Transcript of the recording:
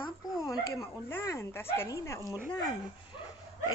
Hapon, kay maulan. Tapos kanina, umulan.